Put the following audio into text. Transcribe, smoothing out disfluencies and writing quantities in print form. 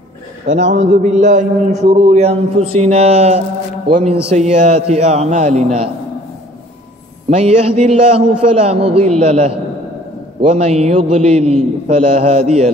ونعوذ بالله من شرور أنفسنا ومن سيئات أعمالنا. من يهد الله فلا مضل له ومن يضلل فلا هادي.